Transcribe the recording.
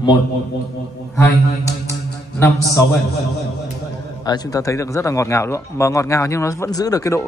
1, 2, 5, 6, 7. Đấy, chúng ta thấy được rất là ngọt ngào đúng không? Mà ngọt ngào nhưng nó vẫn giữ được cái độ.